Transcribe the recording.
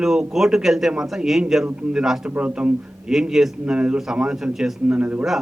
కోర్టుకు వెళ్తే మాత్రం ఏం జరుగుతుంది, రాష్ట్ర ప్రభుత్వం ఏం చేస్తుంది అనేది కూడా, సమాలోచన చేస్తుంది అనేది కూడా.